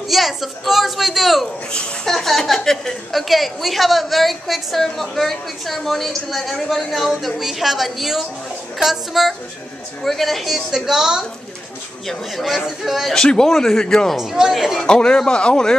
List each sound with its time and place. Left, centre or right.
0.1 s a woman's voice: centre
12.1 s a woman's voice: centre
13.1 s speech: centre
14.1 s a woman's voice: centre
14.9 s speech: centre